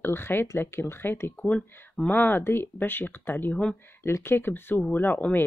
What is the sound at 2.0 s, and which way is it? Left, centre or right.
Speech, left.